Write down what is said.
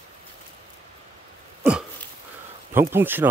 병풍치나.